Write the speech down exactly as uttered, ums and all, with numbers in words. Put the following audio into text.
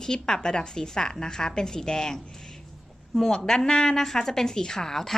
ที่ปรับระดับศีรษะนะคะ เป็นสีแดง หมวกด้านหน้านะคะจะเป็นสีขาว